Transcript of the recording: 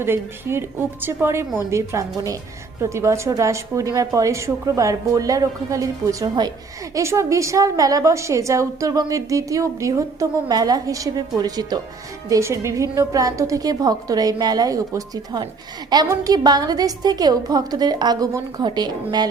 ভিড় উপচে পড়ে মন্দির প্রাঙ্গণে। প্রতি বছর রাস পূর্ণিমার পরে শুক্রবার বল্লা রক্ষাকালীর পুজো হয়। এ সময় বিশাল মেলা বসে, যা উত্তরবঙ্গের দ্বিতীয় বৃহত্তম মেলা হিসেবে পরিচিত। দেশের বিভিন্ন প্রান্ত থেকে ভক্তরা এই মেলায় উপস্থিত হন। এমনকি বাংলাদেশ থেকেও ভক্তদের আগমন ঘটে। মেলা।